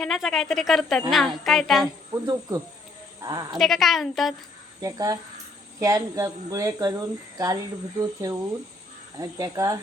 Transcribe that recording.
शेणाचा काहीतरी करतात ना, काय ता? पुदूक. ते का काय म्हणतात? त्याका शेण गुळे करून कालीट भिजू ठेवून त्याका.